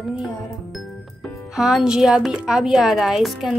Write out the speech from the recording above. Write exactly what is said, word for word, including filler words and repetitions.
नहीं आ रहा। हाँ जी, अभी अभी आ रहा है इसके अंदर।